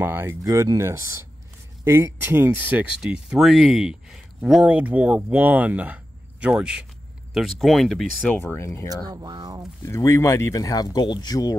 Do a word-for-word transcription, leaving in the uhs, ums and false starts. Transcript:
My goodness. eighteen sixty-three, World War One. George, there's going to be silver in here. Oh, wow. We might even have gold jewelry.